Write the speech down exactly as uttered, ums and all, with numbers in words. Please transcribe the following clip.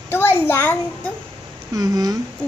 To a land. Mm-hmm.